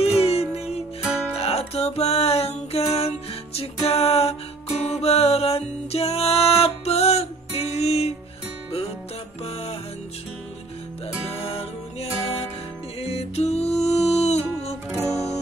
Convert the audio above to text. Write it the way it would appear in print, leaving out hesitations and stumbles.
Ini tak terbayangkan jika ku beranjak pergi, betapa hancur dan harunya hidupku.